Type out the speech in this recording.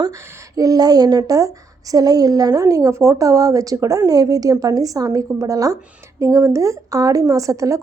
இல்லை என்னட்ட சிலை இல்லைன்னா நீங்கள் ஃபோட்டோவாக வச்சு கூட நைவேத்தியம் பண்ணி சாமி கும்பிடலாம். நீங்கள் வந்து ஆடி மாதத்தில்.